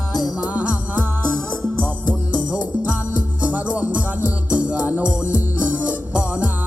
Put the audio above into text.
มางาน ขอบคุณทุกท่านมาร่วมกันเกื้อหนุน พ่อนา